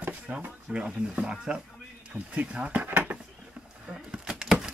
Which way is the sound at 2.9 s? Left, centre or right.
Right.